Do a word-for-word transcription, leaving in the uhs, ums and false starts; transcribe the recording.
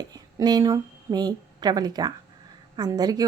నేను మీ ప్రవళిక. అందరికీ.